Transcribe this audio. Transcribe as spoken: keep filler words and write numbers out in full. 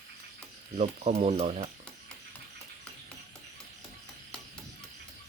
ลบข้อมูลออกแล้ว